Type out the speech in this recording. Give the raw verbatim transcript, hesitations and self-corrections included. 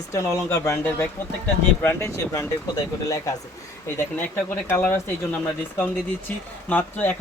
Eastern অলঙ্কার ব্র্যান্ডের bag, প্রত্যেকটা যে ব্র্যান্ডের সেই ব্র্যান্ডের খোদাই করে লেখা আছে। এই দেখেন, একটা করে কালার আছে, এই জন্য আমরা ডিসকাউন্ট দিয়ে দিচ্ছি মাত্র এক।